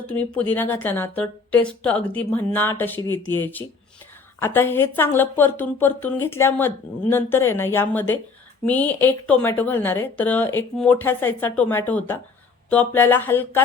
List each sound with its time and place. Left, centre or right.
0.1 s speech: centre